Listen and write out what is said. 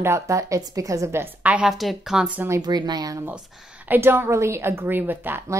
out that it's because of this. I have to constantly breed my animals. I don't really agree with that.